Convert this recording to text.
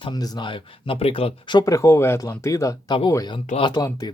Там не знаю, наприклад, що приховує Атлантида, та ой, Атлантида.